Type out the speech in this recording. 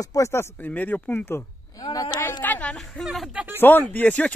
Respuestas y medio punto. Son 18.